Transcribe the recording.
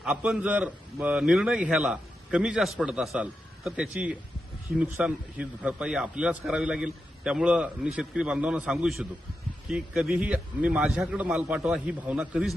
आपण जर निर्णय घ्यायला कमी जास्त पडत असाल तर त्याची ही नुकसान ही भरपाई आपल्यालाच करावी लागेल. त्यामुळं मी शेतकरी बांधवांना सांगू इच्छितो की कधीही मी माझ्याकडे माल पाठवा ही भावना कधीच.